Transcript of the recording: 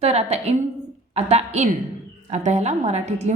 तर आता इन, आता ह्याला मराठीत लिहून.